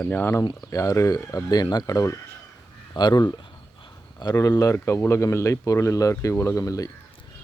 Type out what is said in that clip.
ஞானம் யார் அப்படின்னா கடவுள். அருள், அருள் இல்லார்க்கு அவ்வுலகமில்லை, பொருள் இல்லார்க்கு இவ்வுலகமில்லை.